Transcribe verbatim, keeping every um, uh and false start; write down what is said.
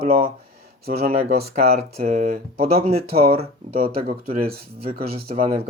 złożonego z kart. Y, Podobny tor do tego, który jest wykorzystywany w